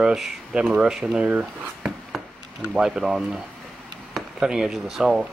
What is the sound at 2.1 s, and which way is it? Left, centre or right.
Chop, centre.